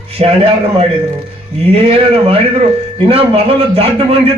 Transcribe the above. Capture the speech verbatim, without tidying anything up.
ಶಾಣ್ಯಾರನ್ನ ಮಾಡಿದ್ರು, ಏನು ಮಾಡಿದ್ರು. ಇನ್ನ ಮೊದಲು ದೊಡ್ಡ ಮಂದಿ.